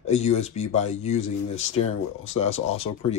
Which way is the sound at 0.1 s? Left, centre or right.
Centre.